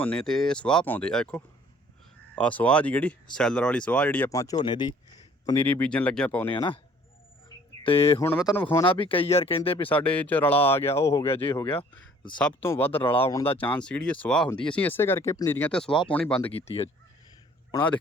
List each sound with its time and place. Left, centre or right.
0.0 s speech: centre
6.5 s speech: centre
7.9 s speech: left
8.4 s speech: centre
8.8 s speech: centre
9.9 s speech: centre
13.0 s speech: centre
13.6 s speech: centre
16.5 s speech: left
17.7 s a man's voice: centre